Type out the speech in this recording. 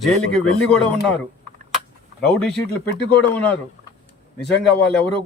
జైలుకి వెళ్ళి కూడా ఉన్నారు, రౌడీ షీట్లు పెట్టి కూడా ఉన్నారు. నిజంగా వాళ్ళు ఎవరు.